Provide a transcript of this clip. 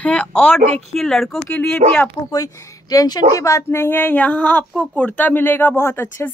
हैं। और देखिए लड़कों के लिए भी आपको कोई टेंशन की बात नहीं है, यहाँ आपको कुर्ता मिलेगा बहुत अच्छे।